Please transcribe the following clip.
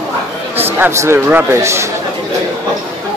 It's absolute rubbish.